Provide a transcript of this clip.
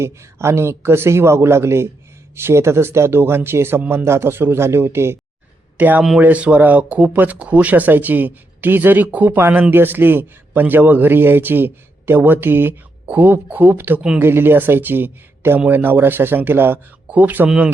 आणि कसेही वागू लागले. शेतातच त्या दोघांचे संबंध आता सुरू झाले होते. त्यामुळे स्वरा खूपच खुश असायची. ती जरी खूप आनंदी असली, पण जेव्हा घरी यायची तेव्हा ती खूप खूप थकून गेलेली असायची. त्यामुळे नवरा शशांक तिला खूप समजून.